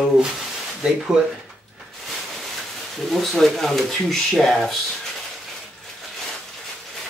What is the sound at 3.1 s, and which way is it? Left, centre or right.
Speech, centre.